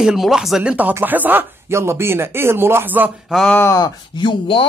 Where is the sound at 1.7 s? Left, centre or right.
Right.